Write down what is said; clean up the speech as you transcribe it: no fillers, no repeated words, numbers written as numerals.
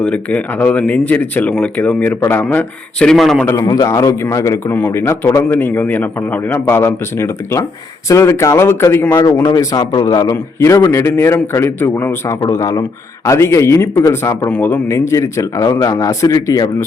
அதாவது நெஞ்செரிச்சல் உங்களுக்கு எதுவும் ஏற்படாமல் செரிமான மண்டலம் வந்து ஆரோக்கியமாக இருக்கணும் அப்படின்னா தொடர்ந்து நீங்கள் வந்து என்ன பண்ணலாம் அப்படின்னா பாதாம் பிசின் எடுத்துக்கலாம். சிலருக்கு அளவுக்கு அதிகமாக உணவை சாப்பிடுவதாலும், இரவு நெடுநேரம் கழித்து உணவு சாப்பிடுவதாலும், அதிக இனிப்புகள் சாப்பிடும் போதும் நெஞ்செரிச்சல், அதாவது அந்த அசிடிட்டி அப்படின்னு